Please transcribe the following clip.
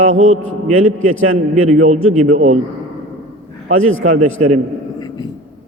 Yahut gelip geçen bir yolcu gibi ol. Aziz kardeşlerim,